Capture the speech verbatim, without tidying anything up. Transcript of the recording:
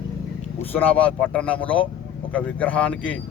హుస్నాబాద్ పట్టణంలో ఒక విగ్రహానికి.